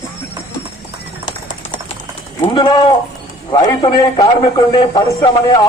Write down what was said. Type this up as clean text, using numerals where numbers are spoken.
ఇందులో రైతుని, కార్మికుడిని, పరిశ్రమని.